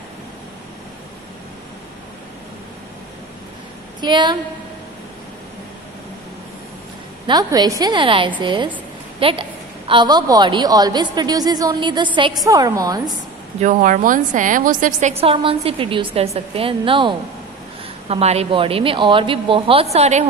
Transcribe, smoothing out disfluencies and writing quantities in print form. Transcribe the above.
Clear? Now question arises that our body always produces only the sex hormones. जो hormones हैं वो सिर्फ sex hormones ही produce कर सकते हैं? No, हमारी बॉडी में और भी बहुत सारे।